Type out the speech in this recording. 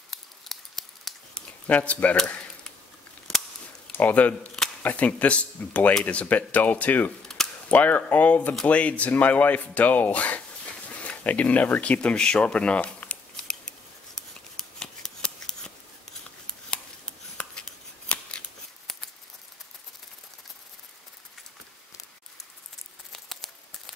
That's better. Although I think this blade is a bit dull too. Why are all the blades in my life dull? I can never keep them sharp enough.